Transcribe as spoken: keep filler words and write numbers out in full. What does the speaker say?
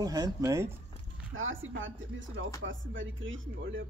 Handmade. Na, sie meinte, wir sollen aufpassen, weil die Griechen alle.